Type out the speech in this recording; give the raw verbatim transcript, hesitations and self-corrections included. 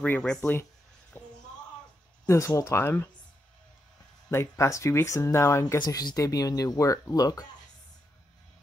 Rhea Ripley this whole time, like past few weeks, and now I'm guessing she's debuting a new work look.